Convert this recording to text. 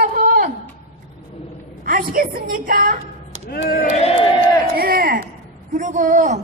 여러분 아시겠습니까? 네. 예. 그리고.